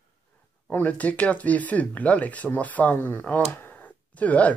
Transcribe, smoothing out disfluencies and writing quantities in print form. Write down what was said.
Om ni tycker att vi är fula liksom, vad fan, ja, tyvärr.